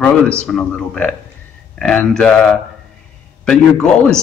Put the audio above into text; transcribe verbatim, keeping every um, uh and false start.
Grow this one a little bit. And, uh, but your goal is